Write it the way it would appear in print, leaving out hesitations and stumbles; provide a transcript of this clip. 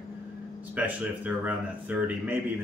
Especially if they're around that 30, maybe even